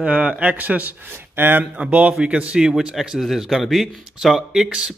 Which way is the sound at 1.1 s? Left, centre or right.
Right.